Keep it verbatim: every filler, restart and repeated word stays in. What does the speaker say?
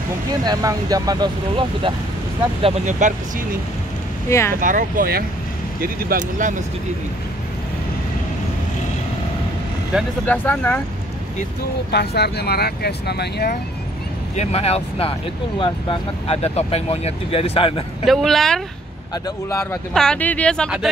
Mungkin emang zaman Rasulullah sudah Islam sudah menyebar ke sini, Iya. ke Maroko ya. Jadi dibangunlah masjid ini. Dan di sebelah sana itu pasarnya Marrakesh, namanya Jemaa el-Fna. Itu luas banget, ada topeng monyet juga di sana. Ada ular. Ada ular macam-macam. Tadi dia sampai Ada.